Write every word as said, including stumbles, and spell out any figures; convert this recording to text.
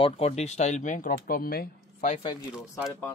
Short कॉटी style में crop top में five five zero, साढ़े पाँच।